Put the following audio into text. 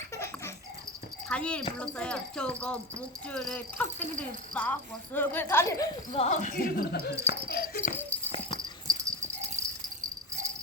다니엘이 불렀어요. 저거 목줄을 탁 당기더니 막 왔어요. 그래서 다니엘 막 이러고.